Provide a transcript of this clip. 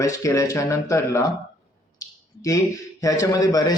केल्याच्या नंतरला की ह्याच्यामध्ये बरेच.